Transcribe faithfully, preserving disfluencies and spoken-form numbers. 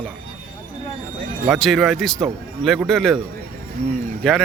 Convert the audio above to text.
లక్ష ఇరవై అయితే ఇస్తావు, లేకుంటే లేదు. గ్యారెంటీ.